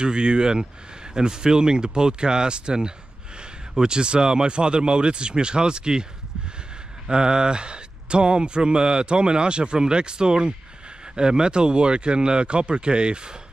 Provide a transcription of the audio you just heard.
Interview and filming the podcast, and which is my father Maurycy Śmierzchalski, Tom and Asha from Rexthorn Metalwork and Copper Cave.